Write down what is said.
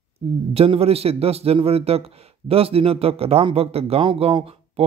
जनवरी से 10 जनवरी तक 10 दिनों तक राम भक्त गांव-गांव।